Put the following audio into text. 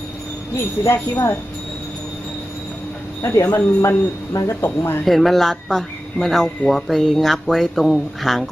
นี่ทีแรกคิดว่า แล้วเดี๋ยวมันก็ตกมา เห็นมันรัดปะมันเอาหัวไปงับไว้ตรงหาง